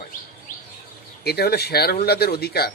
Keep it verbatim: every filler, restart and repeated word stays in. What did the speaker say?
এটা হলো শেয়ার হোল্ডারদের অধিকার।